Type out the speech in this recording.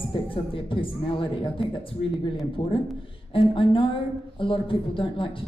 Aspects of their personality. I think that's really, really important. And I know a lot of people don't like to